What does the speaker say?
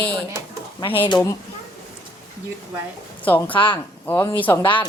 ตัวเนี้ย ไม่ให้ล้ม ยึดไว้ สองข้าง อ๋อ มีสองด้าน